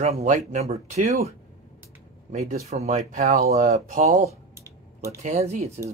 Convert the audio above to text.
Drum light number 2. Made this from my pal Paul Lattanzi. It's his